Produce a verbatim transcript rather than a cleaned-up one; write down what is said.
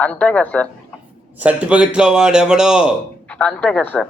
అంతే కదా సార్. సర్టిఫికెట్లో వాడెవడో. అంతే కదా సార్.